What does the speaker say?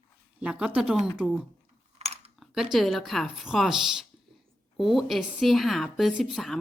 แล้วก็จะลองดู ก็เจอแล้วค่ะ Frosch OSCH เบอร์13